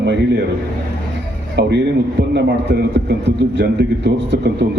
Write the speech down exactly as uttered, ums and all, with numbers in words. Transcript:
ಮಹಿಳೆಯರು ಅವ್ರು ಏನೇನು ಉತ್ಪನ್ನ ಮಾಡ್ತಾರೆ ಅಂತಕ್ಕಂಥದ್ದು ಜನರಿಗೆ ತೋರಿಸ್ತಕ್ಕಂಥ ಒಂದು.